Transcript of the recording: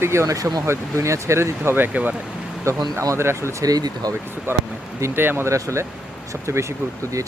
গিয়ে অনেক সময় হয়তো দুনিয়া ছেড়ে দিতে হবে একেবারে, তখন আমাদের আসলে ছেড়েই দিতে হবে, কিছু করার নেই। দিনটাই আমাদের আসলে সবচেয়ে বেশি গুরুত্ব দিয়ে।